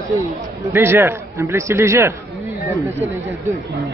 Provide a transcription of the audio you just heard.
Légère, un blessé léger. Oui, un blessé léger, deux.